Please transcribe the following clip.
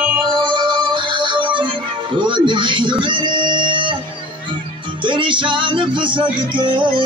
ओ देश मेरे तेरी शान पे सदके।